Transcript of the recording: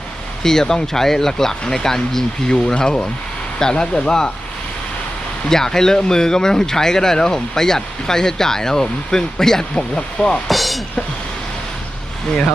ที่จะต้องใช้หลักๆในการยิง PU นะครับผม แต่ถ้าเกิดว่า อยากให้เลอะมือก็ไม่ต้องใช้ก็ได้แล้วผมประหยัดค่าใช้จ่ายนะครับผม ซึ่งประหยัดผงซักฟอก นี่นะครับ